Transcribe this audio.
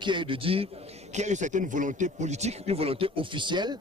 Qui est de dire qu'il y a une certaine volonté politique, une volonté officielle.